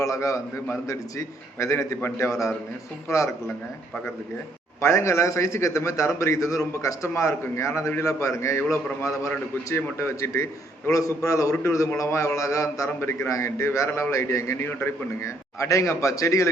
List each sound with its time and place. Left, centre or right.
0.0 s a man's voice: left
4.8 s a man's voice: left
10.0 s a man's voice: left
13.0 s a man's voice: left